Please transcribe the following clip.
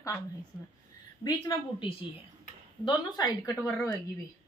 काम है इसमें, बीच में बूटी सी है, दोनों साइड कटवर्क रहेगी भी।